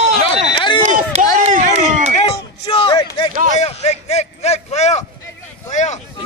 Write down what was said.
Eddie! Eddie! Nick, Nick, play up. Nick, Nick, Nick, play up. Play up.